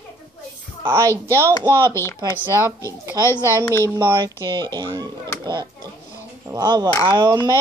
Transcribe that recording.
I don't want to be pressed out because I'm a market and but lava. I will.